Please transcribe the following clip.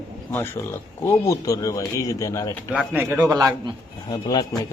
মাশাআল্লাহ কবুতর রে ভাই, এই যে দেন আরেকটা ব্ল্যাক নেক, এটাও ব্ল্যাক। হ্যাঁ, ব্ল্যাক নেক।